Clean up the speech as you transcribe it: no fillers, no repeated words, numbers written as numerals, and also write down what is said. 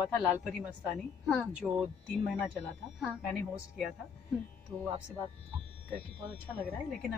था लालपरी मस्तानी, हाँ। जो 3 महीना चला था, हाँ। मैंने होस्ट किया था। तो आपसे बात करके बहुत अच्छा लग रहा है, लेकिन।